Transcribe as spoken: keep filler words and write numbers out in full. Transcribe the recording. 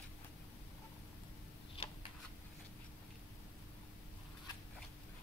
(no speech)